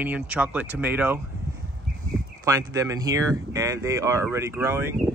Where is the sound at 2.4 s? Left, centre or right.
Centre.